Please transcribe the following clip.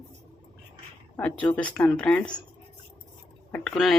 అది చూపిస్తాను ఫ్రెండ్స్. అటుకులను.